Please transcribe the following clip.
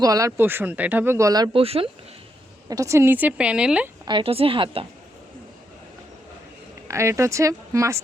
গলার পোর্শনটা, এটা হবে গলার পোর্শন, এটা হচ্ছে নিচে প্যানেলে, আর এটা হচ্ছে হাতা, আর এটা হচ্ছে।